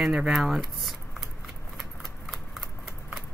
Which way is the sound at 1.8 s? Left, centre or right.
Centre.